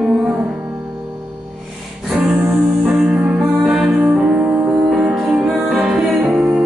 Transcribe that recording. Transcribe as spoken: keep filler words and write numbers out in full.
Moi, pris comme un loup qui n'a plus.